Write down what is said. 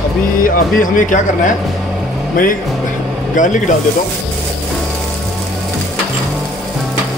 अभी हमें क्या करना है, मैं गार्लिक डाल देता हूँ।